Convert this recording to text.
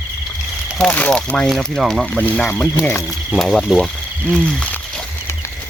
คลองหลอกไม้เนาะพี่น้องเนาะบัดนี้น้ำมันแห้ง หมายวัดดวง อืม